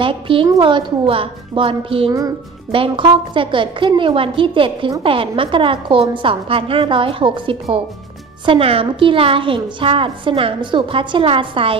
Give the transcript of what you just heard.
Blackpink World Tour Born Pink Bangkok จะเกิดขึ้นในวันที่ 7-8 มกราคม 2566 สนามกีฬาแห่งชาติ สนามศุภชลาศัย